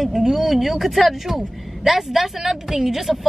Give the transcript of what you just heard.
You could tell the truth. That's another thing. You just a